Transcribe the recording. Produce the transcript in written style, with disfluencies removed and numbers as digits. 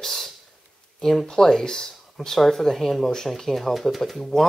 In place. I'm sorry for the hand motion, I can't help it, but you want